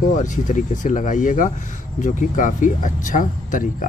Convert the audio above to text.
और इसी तरीके से लगाइएगा, जो कि काफ़ी अच्छा तरीका।